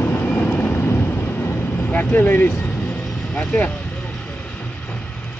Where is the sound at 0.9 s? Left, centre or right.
Left.